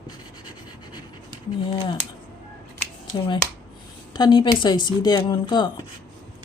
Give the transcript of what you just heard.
เนี่ย ใช่ไหม ถ้านี้ไปใส่สีแดงมันก็